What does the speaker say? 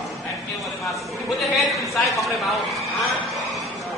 Thank you very much. Put your hand insideของเลยเมา.